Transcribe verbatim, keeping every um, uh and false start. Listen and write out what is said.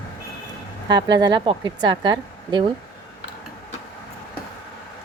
हा आपला झाला पॉकेटचा आकार देऊन.